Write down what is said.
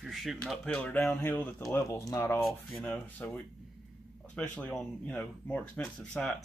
If you're shooting uphill or downhill, that the level's not off, you know. So we, especially on, you know, more expensive sights.